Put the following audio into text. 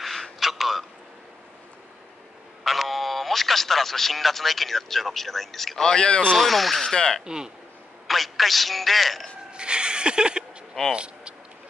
ちょっともしかしたらその辛辣な意見になっちゃうかもしれないんですけど。あ、いやでもそういうのも聞きたい。うん。まあ一回死んで。うん。